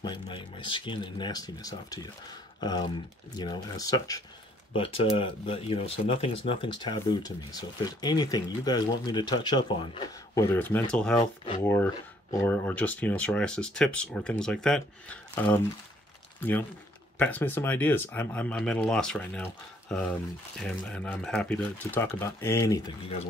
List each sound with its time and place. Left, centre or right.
0.0 s speech: centre
10.3 s speech: centre